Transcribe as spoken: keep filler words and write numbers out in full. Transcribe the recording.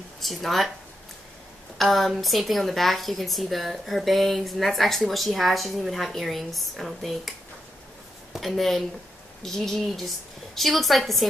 She's not. Um, same thing on the back. You can see the her bangs, and that's actually what she has. She doesn't even have earrings, I don't think. And then Gigi just, she looks like the same.